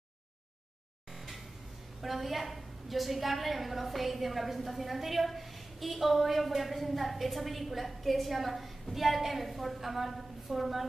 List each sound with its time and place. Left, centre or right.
2.0 s a woman's voice: centre